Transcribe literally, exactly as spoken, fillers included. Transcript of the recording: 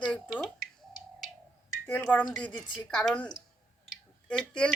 একটু তেল গরম দিয়ে দিচ্ছি, কারণ এই তেল।